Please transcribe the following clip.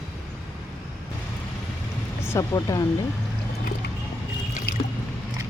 సపోటా అండి.